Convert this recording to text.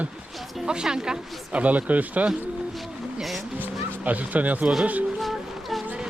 Owsianka. A daleko jeszcze? Nie wiem. A życzenia złożysz?